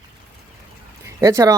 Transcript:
এছাড়াও।